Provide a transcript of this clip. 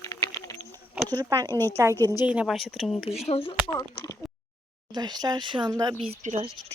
Oturup ben inekler gelince yine başlatırım videoyu. Arkadaşlar, şu anda biz biraz gittik.